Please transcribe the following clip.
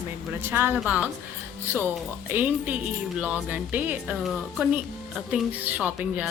మేము కూడా చాలా బాగా. సో ఏంటి ఈ వ్లాగ్ అంటే కొన్ని థింగ్స్ షాపింగ్ చేయాలి.